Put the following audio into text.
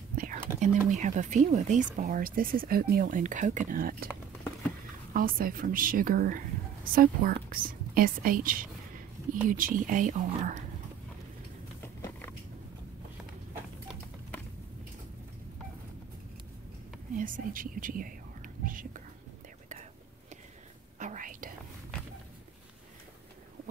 There. And then we have a few of these bars. This is oatmeal and coconut. Also from Sugar Soapworks. S-H-U-G-A-R. S-H-U-G-A-R. Sugar. There we go. All right.